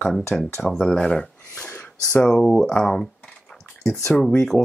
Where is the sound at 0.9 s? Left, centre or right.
Centre.